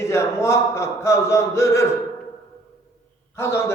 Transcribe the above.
Bize muhakkak kazandırır. Kazandırır.